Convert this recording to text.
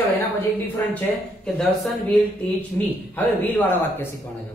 એના પછી એક ડિફરન્ટ છે કે Darshan will teach me. હવે વિલ વાળા વાક્ય શીખવાના છે.